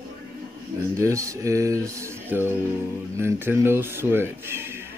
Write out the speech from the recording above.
And this is the Nintendo Switch.